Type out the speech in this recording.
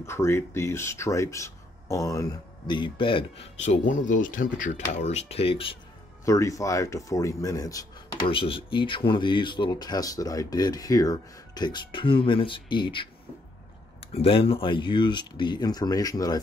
Create these stripes on the bed. So one of those temperature towers takes 35 to 40 minutes versus each one of these little tests that I did here takes 2 minutes each. Then I used the information that I